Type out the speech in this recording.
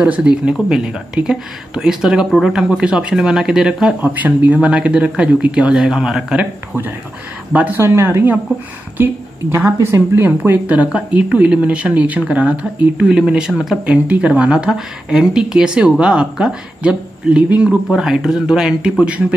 तरह से देखने को मिलेगा, ठीक है। तो इस तरह का प्रोडक्ट हमको किस ऑप्शन में बना के दे रखा है, ऑप्शन बी में बना के दे रखा है, जो कि क्या हो जाएगा हमारा करेक्ट हो जाएगा। बातें समझ में आ रही है आपको कि यहाँ पे सिंपली हमको एक तरह का E2 elimination reaction कराना था। E2 elimination मतलब एंटी करवाना था। एंटी कैसे होगा आपका, जब लीविंग ग्रुप और हाइड्रोजन दोनों एंटी पोजीशन पे।